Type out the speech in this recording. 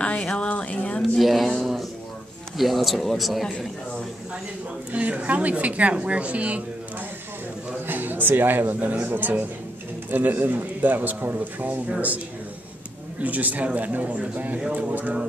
Illam? Yeah, that's what it looks like. Okay. We could probably figure out where he. See, I haven't been able to, and that was part of the problem is you just have that note on the back, but there was no